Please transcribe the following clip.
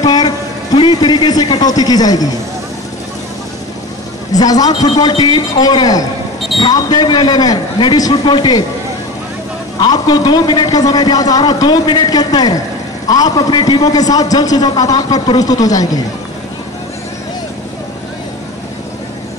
पर पूरी तरीके से कटौती की जाएगी। जाजान फुटबॉल टीम और रामदेव 11 ladies football team, आपको 2 मिनट का समय दिया जा रहा। 2 मिनट के अंदर आप अपनी टीमों के साथ जल्द से जल्द मैदान पर प्रस्तुत हो जाएंगे।